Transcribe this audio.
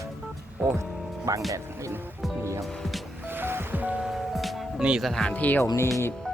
โอ้บังแดดนิดนึงนี่ครับ นี่สถานที่ครับผมนี่